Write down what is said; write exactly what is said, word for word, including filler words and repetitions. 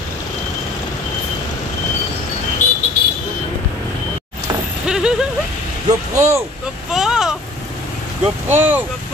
GoPro. GoPro. GoPro.